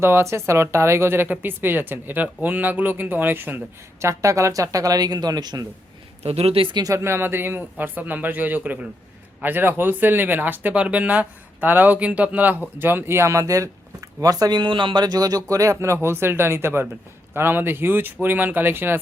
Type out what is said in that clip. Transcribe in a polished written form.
দেওয়া আছে, সালোয়ারটা 2.5 গজের একটা পিস পেয়ে যাচ্ছেন। এটার ওড়নাগুলো কিন্তু অনেক সুন্দর, চারটা কালার, চারটা কালারই কিন্তু অনেক সুন্দর। তো দ্রুত স্ক্রিনশট মেরে আমাদের এই হোয়াটসঅ্যাপ নাম্বারে যোগাযোগ করে ফেলুন। আর যারা হোলসেল নেবেন, আসতে পারবেন না, তারাও কিন্তু আপনারা আমাদের হোয়াটসঅ্যাপ ইমো নাম্বারে যোগাযোগ করে আপনারা হোলসেলটা নিতে পারবেন, কারণ আমাদের হিউজ পরিমাণ কালেকশন আছে।